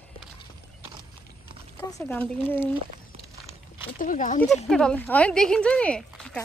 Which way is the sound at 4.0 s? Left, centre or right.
Left.